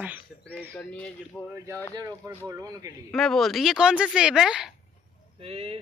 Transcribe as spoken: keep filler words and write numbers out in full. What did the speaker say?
Spray करनी है, ज़्यादा ऊपर बोलो उनके लिए। मैं बोल रही, ये कौन से सेब है?